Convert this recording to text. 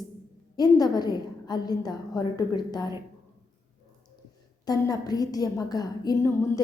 ಎಂದವರೇ ಅಲ್ಲಿಂದ ಹೊರಟು ಬಿಡ್ತಾರೆ. ತನ್ನ ಪ್ರೀತಿಯ ಮಗ ಇನ್ನು ಮುಂದೆ.